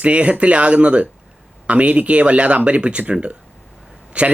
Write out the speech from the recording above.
സ്നേഹത്തിലാകുന്നത് അമേരിക്കയെ വല്ലാതെ അമ്പരിപ്പിച്ചിട്ടുണ്ട്.